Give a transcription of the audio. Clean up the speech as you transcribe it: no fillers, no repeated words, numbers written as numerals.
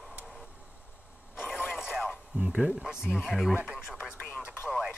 New intel. We're seeing Oké, niet heavy. heavy weapon troopers being deployed.